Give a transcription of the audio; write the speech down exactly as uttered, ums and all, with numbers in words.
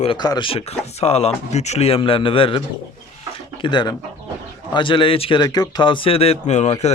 Böyle karışık, sağlam, güçlü yemlerini veririm. Giderim. Aceleye hiç gerek yok. Tavsiye de etmiyorum arkadaşlar.